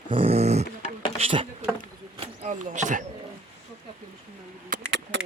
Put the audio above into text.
İşte. Allah İşte. Çok yapıyormuş bunlar gidince.